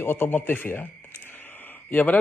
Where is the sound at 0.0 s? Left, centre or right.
Left.